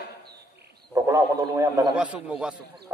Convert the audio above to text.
Tokola oko dolung émdagan? Moguasuk, Moguasuk.